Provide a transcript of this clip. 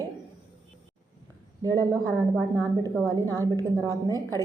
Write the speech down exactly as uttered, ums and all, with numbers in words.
నీళ్ళల్లో అరగంట పాటు నానబెట్టుకోవాలి. నానబెట్టుకున్న తర్వాతనే కడిగి.